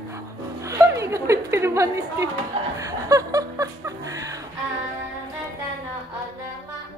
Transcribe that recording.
歯磨いてる真似してる。あなたのお名前。